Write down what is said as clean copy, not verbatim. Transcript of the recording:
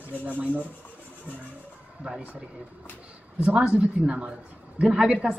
ዘላ ማይኖር ባዕለይ ሰሪሐ እየ። ብዝኾነስ ንፍትና ማለት እዩ። ግን ሓቢርካ።